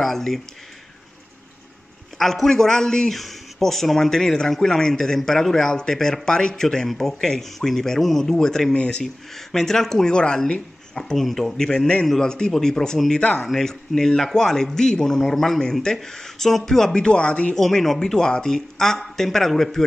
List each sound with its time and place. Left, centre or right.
0.0 s speech: centre
2.1 s speech: centre
3.2 s speech: centre
9.0 s speech: centre
11.1 s speech: centre; by 13.5 s left
13.5 s speech: centre
15.2 s speech: centre
15.6 s speech: centre
17.6 s speech: centre